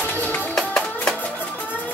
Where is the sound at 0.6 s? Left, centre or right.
Centre.